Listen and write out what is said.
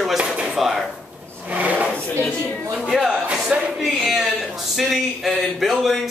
West Company Fire. Yeah, safety in city and in buildings.